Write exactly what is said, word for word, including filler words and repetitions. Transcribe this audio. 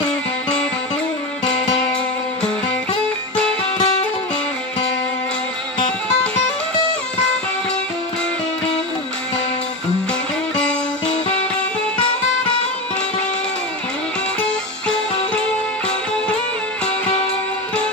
(no speech)